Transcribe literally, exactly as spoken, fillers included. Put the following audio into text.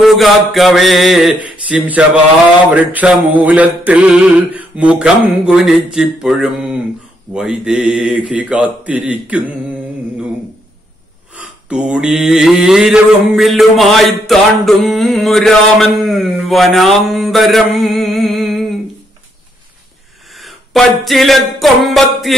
കാക്കവേ ശിംശപാവൃക്ഷമൂലത്തിൽ മുഖം കുനിച്ചിപ്പോഴും വൈദേഹി കാത്തിരിക്കുന്നു. തൂണീരവും വില്ലുമായി താണ്ടുന്നു രാമൻ വനാന്തരം. പച്ചിലക്കൊമ്പത്തി.